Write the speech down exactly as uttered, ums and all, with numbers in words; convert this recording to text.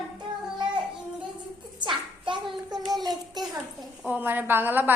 ওগুলো ইংরেজিতে চারটা করে লিখতে হবে। ও, মানে বাংলা।